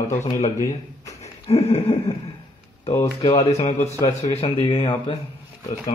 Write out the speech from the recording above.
तो उसमें लग गई है। तो उसके बाद इसमें कुछ स्पेसिफिकेशन दी गई यहाँ पे, तो इसका।